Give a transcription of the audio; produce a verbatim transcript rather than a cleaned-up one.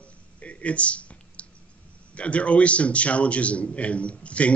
It's there are always some challenges and, and things.